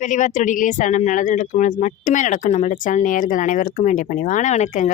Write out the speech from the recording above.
பெரியவா திருடிகளே சரணம். நல்லது நடக்கும், மட்டுமே நடக்கும். நம்மளோட சேனல் நேயர்கள் அனைவருக்கும் வேண்டிய பணிவான வணக்கங்கள்.